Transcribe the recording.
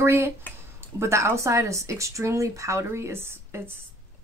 But the outside is extremely powdery. It's